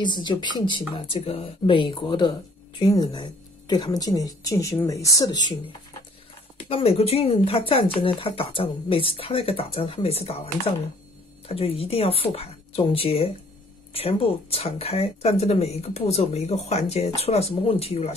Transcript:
一直就聘请了这个美国的军人来对他们进行美式的训练。那美国军人他战争呢，他打仗，每次他那个打仗，他每次打完仗呢，他就一定要复盘总结，全部敞开战争的每一个步骤、每一个环节出了什么问题，有哪。